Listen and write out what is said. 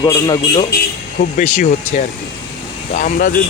ঘটনাগুলো খুব বেশি হচ্ছে আর কি। তো আমরা যদি